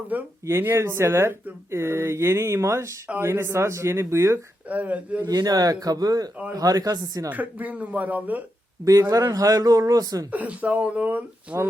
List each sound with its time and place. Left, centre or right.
0.1 s speech: right
0.4 s speech: right
4.7 s speech: right
5.2 s speech: right
7.3 s speech: right
8.8 s speech: right
10.3 s speech: right